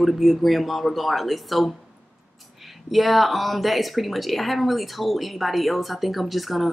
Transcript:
To be a grandma regardless. So yeah, that is pretty much it. I haven't really told anybody else. I think I'm just gonna